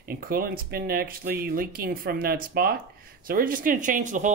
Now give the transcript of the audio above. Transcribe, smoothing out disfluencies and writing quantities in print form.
And coolant's been actually leaking from that spot. So we're just going to change the whole